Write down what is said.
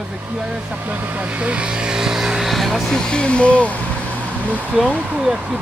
Aqui, olha essa planta que eu achei. Ela se firmou no tronco e aqui.